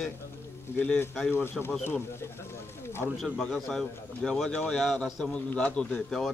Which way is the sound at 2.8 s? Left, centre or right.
Left.